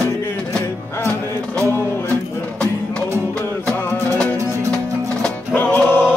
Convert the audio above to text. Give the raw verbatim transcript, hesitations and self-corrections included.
Singing hymn, and it's all in the beholder's eye. Come on.